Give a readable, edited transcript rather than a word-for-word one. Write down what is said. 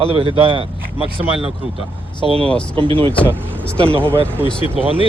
Але виглядає максимально круто. Салон у нас комбінується з темного верху і світлого низу.